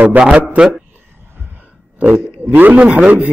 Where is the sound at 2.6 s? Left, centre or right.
Right.